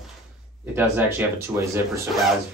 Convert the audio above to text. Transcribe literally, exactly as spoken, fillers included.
It does actually have a two-way zipper, so guys, if